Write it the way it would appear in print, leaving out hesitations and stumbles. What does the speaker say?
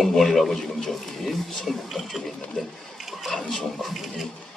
간송권이라고 지금 저기 성북동 쪽에 있는데 그 간송 그분이.